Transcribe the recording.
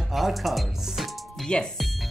Our cars. Yes.